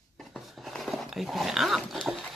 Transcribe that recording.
Open it up.